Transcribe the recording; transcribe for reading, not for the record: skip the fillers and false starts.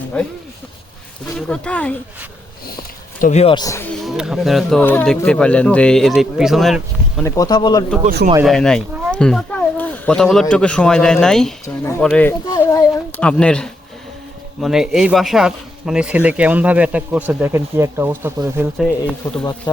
কোথায়? তো ভিউয়ার্স, আপনারা তো দেখতে পারলেন যে এই যে পিছনের মানে কথা বলারটুকু সময় দেয় নাই, কথা বলারটুকু সময় দেয় নাই। পরে আপনার মানে এই বাসার মানে ছেলেকে এমনভাবে অ্যাটাক করছে, দেখেন কি একটা অবস্থা করে ফেলছে এই ছোট বাচ্চা।